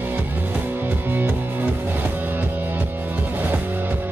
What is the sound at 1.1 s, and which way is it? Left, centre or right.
Music, right.